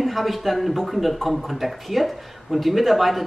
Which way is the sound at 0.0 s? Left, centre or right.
Centre.